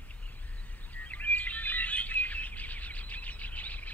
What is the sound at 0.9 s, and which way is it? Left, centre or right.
Bird, left.